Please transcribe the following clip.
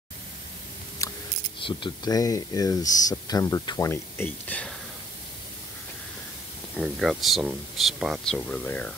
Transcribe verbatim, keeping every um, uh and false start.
So today is September twenty-eighth. We've got some spots over there.